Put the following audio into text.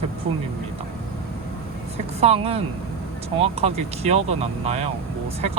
제품입니다. 색상은 정확하게 기억은 안 나요. 뭐 세